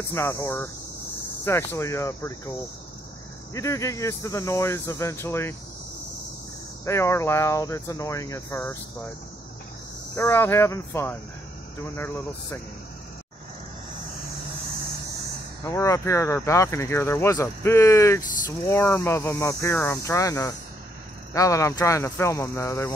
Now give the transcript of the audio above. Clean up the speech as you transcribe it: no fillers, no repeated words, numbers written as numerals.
It's not horror. It's actually pretty cool. You do get used to the noise eventually. They are loud. It's annoying at first, but they're out having fun, doing their little singing. Now we're up here at our balcony here. There was a big swarm of them up here. Now that I'm trying to film them though, they